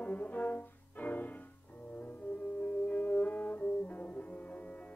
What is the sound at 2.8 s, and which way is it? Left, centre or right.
Music, left.